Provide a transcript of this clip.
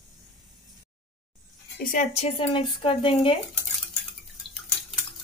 इसे अच्छे से मिक्स कर देंगे।